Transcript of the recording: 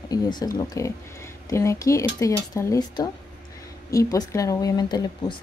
Y eso es lo que tiene aquí. Este ya está listo. Y pues claro, obviamente le puse